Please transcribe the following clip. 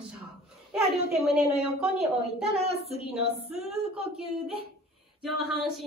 では両手胸の横に置いたら、次の吸う呼吸で上半身。